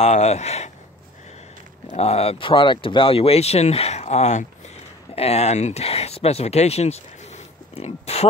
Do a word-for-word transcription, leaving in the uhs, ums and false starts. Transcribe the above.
Uh, uh, product evaluation uh, and specifications.